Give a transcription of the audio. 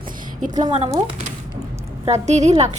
ఇట్లా మనము ప్రతిదీ.